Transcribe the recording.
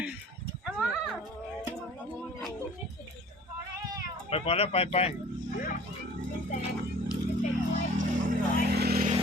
ไปพอแล้วไปไป